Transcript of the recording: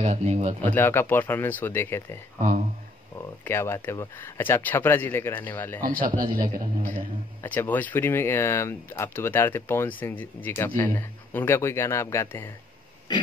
मुलाकात नहीं हुआ था। मतलब आपका परफॉर्मेंस वो देखे थे? हाँ। ओ क्या बात है वो। अच्छा, आप छपरा जिले के रहने वाले हैं? हम छपरा जिला के रहने वाले हैं। अच्छा, भोजपुरी में आप तो बता रहे थे पवन सिंह जी का फैन है, उनका कोई गाना आप गाते हैं?